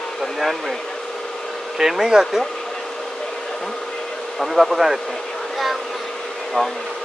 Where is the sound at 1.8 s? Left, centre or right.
Centre.